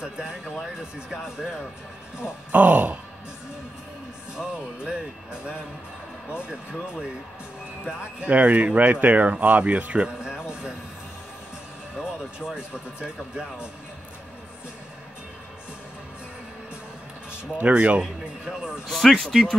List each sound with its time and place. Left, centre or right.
0.0 s speech: centre
2.5 s speech: right
4.4 s speech: centre
8.3 s speech: right
11.9 s speech: centre
17.6 s speech: right
18.0 s speech: centre
18.9 s speech: centre